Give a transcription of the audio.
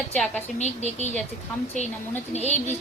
যাচ্ছে, আকাশে মেঘ ডেকেই যাচ্ছে, থামছেই না, মনে হচ্ছে না এই।